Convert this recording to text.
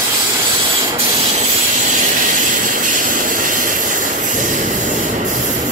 (no speech)